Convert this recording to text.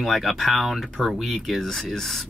Like a pound per week is